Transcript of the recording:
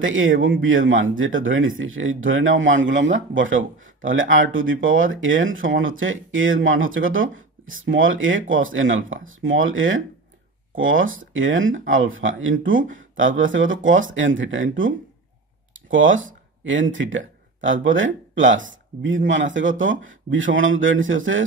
এ এবং বি এর মান যেটা ধরে নিছি, সেই ধরে নেওয়া মানগুলো আমরা বসাবো। তাহলে r to the power n সমান হচ্ছে, এ এর মান হচ্ছে কত? Small a cos n alpha, small a cos n alpha into তারপর আছে কত? Cos n theta into cos n theta, তারপরে প্লাস বির মান আছে কত? বি সমান আমরা ধরে নিচ্ছি হচ্ছে।